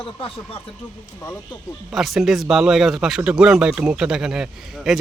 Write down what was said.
Percentage ভালো, 11,500। ঘুরান ভাই, একটু মুখটা দেখান। হ্যাঁ, এই যে।